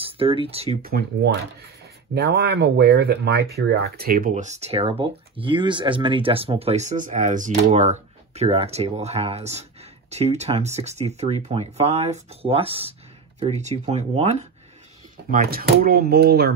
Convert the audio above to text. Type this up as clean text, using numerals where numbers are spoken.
32.1. Now I'm aware that my periodic table is terrible. Use as many decimal places as your periodic table has. 2 times 63.5 plus 32.1. My total molar